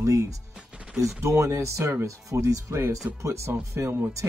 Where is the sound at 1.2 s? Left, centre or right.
Right.